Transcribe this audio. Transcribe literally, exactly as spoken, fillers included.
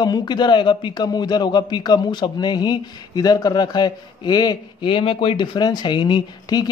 मुंह किधर आएगा, पी का मुंह इधर होगा, पी का मुंह सबने ही इधर कर रखा है। ए ए में कोई डिफरेंस है ही नहीं, ठीक है।